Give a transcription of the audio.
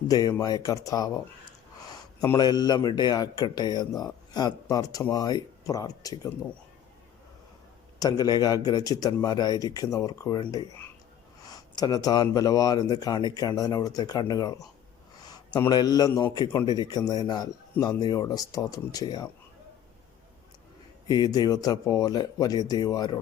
ദൈവമായ കർത്താവ് നമ്മളെല്ലാം ഇടയാക്കട്ടെ എന്ന് ആത്മാർത്ഥമായി പ്രാർത്ഥിക്കുന്നു. തങ്കലേകാഗ്രചിത്തന്മാരായിരിക്കുന്നവർക്ക് വേണ്ടി തന്നെ താൻ ബലവാനെന്ന് കാണിക്കേണ്ടതിന് അവിടുത്തെ കണ്ണുകൾ നമ്മളെല്ലാം നോക്കിക്കൊണ്ടിരിക്കുന്നതിനാൽ നന്ദിയോടെ സ്തോത്രം ചെയ്യാം. ഈ ദൈവത്തെ പോലെ വലിയ ദൈവം.